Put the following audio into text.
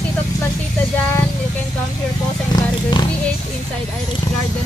Tito at Plantita dyan, you can come here po sa EnviroGreen PH inside Irish Garden.